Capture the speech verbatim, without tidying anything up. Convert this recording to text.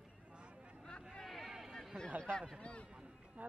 लगा।